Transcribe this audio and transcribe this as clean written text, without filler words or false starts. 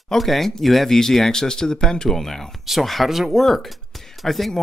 Okay, you have easy access to the pen tool now. So how does it work? I think